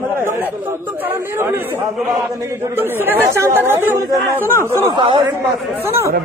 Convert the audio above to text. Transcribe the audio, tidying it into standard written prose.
तुम चालान ले लो पुलिस से, तुम सुबह से शाम तक रहते हो। सुनो सुनो सुनो।